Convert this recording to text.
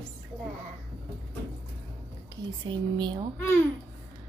Can you say milk?